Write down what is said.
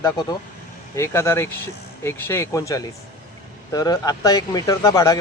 दाखवतो 1139. तर आत्ता 1 मीटरचा भाडा.